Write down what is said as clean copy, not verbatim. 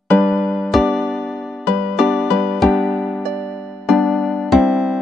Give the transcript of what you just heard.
(no speech)